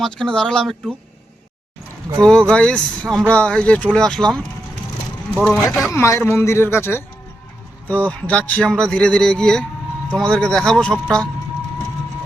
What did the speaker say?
মাঝখানে দাঁড়ালাম একটু। তো গাইস, আমরা এই যে চলে আসলাম বড় মায়ের মন্দিরের কাছে। তো যাচ্ছি আমরা ধীরে ধীরে এগিয়ে, তোমাদেরকে দেখাবো সবটা।